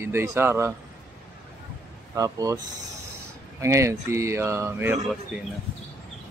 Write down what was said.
Inday Sara. Tapos, ngayon si Mayor Baste na.